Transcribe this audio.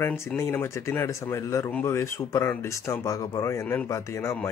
Friends, இன்றைக்கி நம்ம செட்டிநாடு சமையலில் ரொம்பவே சூப்பரான டிஷ் தான் பார்க்க போகிறோம். என்னென்னு பார்த்தீங்கன்னா